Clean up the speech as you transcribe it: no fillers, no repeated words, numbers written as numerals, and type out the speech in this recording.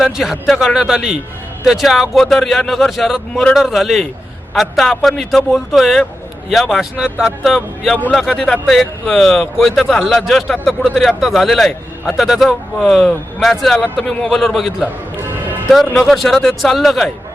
महिलांची हत्या करण्यात आली. त्याच्या अगोदर या नगर शहरात मर्डर झाले. आत्ता आपण इथं बोलतोय या भाषणात, आत्ता या मुलाखतीत आत्ता एक कोयत्याचा हल्ला जस्ट आत्ता कुठेतरी आत्ता झालेला आहे. आत्ता त्याचा मॅसेज आला, आत्ता मी मोबाईलवर बघितला. तर नगर शहरात हे चाललं काय?